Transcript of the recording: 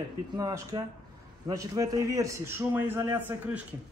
Пятнашка. Значит, в этой версии шумоизоляция крышки.